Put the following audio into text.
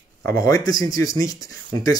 Aber heute sind sie es nicht und deswegen.